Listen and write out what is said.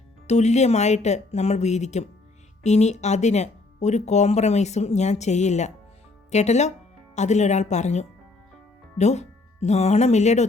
തുല്യമായിട്ട് നമ്മൾ വീതിക്കും. ഇനി അതിന് ഒരു കോംപ്രമൈസും ഞാൻ ചെയ്യില്ല, കേട്ടല്ലോ? അതിലൊരാൾ പറഞ്ഞു. ഡോ, നാണമില്ലേടോ?